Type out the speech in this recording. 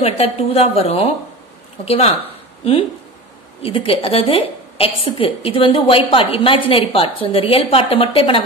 எடுத்தா 2 தான் வரும். ஓகேவா? இதுக்கு, அதாவது எக்ஸுக்கு இது வந்து Y part, imaginary part. So இந்த ரியல் பார்ட்டை மட்டும் இப்போ நான்